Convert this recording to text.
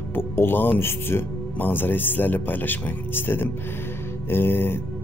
Bu olağanüstü manzarayı sizlerle paylaşmak istedim.